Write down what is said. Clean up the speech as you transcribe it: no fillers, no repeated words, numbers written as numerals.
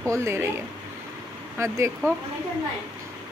खोल दे रही है। और देखो।